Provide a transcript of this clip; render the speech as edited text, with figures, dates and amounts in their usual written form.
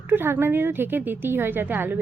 একটু ঢাকনা দিয়ে তো ঢেকে দিতেই হয় যাতে আলু।